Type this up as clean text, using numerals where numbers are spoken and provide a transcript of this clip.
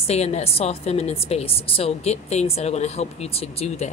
Stay in that soft feminine space. So get things that are going to help you to do that.